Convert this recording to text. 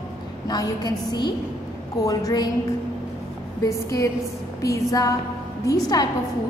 Now you can see cold drink, biscuits, pizza, these type of food.